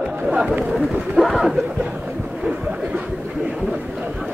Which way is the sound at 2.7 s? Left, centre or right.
Right.